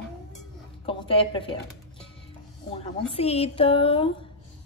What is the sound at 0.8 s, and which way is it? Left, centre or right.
Speech, centre.